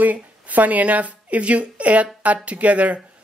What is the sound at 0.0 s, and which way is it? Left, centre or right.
A woman's voice, right.